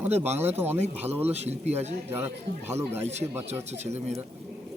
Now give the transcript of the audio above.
আমাদের বাংলাতে অনেক ভালো ভালো শিল্পী আছে যারা খুব ভালো গাইছে, বাচ্চা বাচ্চা ছেলেমেয়েরা।